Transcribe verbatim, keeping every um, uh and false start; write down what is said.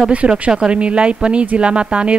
सबै सुरक्षाकर्मीलाई पनि जिल्लामा तानेर।